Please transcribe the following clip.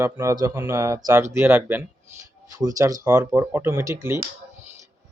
আপনারা যখন চার্জ দিয়ে রাখবেন, ফুল চার্জ হওয়ার পর অটোমেটিকলি।